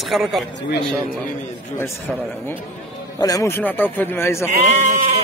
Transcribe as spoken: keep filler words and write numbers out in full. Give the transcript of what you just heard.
يسخر لك ما شاء الله، الله يسخر. العموم العموم شنو عطاوك في هذه المعيزه أخويا؟